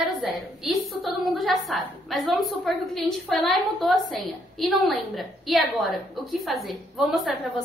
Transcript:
00. Isso todo mundo já sabe, mas vamos supor que o cliente foi lá e mudou a senha e não lembra. E agora? O que fazer? Vou mostrar pra vocês.